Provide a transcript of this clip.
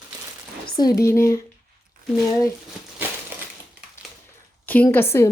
ซื้อดีแน่แม่เอ้ย ขิงก็ซื้อ